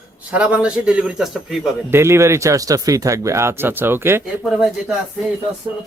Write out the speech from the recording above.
সারা বাংলাদেশে ডেলিভারি চার্জটা ফ্রি পাবেন। ডেলিভারি চার্জটা ফ্রি থাকবে। আচ্ছা আচ্ছা, ওকে। এরপরে ভাই যেটা আছে, এটা হচ্ছে।